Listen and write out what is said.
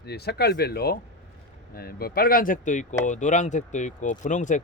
색깔별로 뭐 빨간색도 있고 노란색도 있고 분홍색.